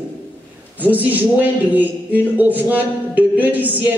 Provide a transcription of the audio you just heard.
Vous y joindrez une offrande de 2 dixièmes.